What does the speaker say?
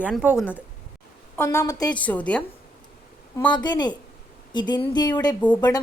ചെയ്യാൻ പോകുന്നത്. ഒന്നാമത്തെ ചോദ്യം, മകനെ ഇതിന്ത്യയുടെ ഭൂപടം.